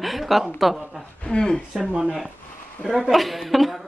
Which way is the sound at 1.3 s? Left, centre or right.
Centre.